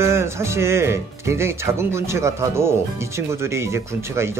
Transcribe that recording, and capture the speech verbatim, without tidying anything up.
사실 굉장히 작은 군체 같아도 이 친구들이 이제 군체가 이